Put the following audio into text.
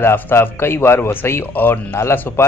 आफ्ताब कई बार वसई और नालासोपारा।